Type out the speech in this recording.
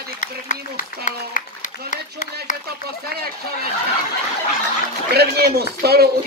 K prvnímu stolu. No nečum ne, že to posereš, člověče. K prvnímu stolu.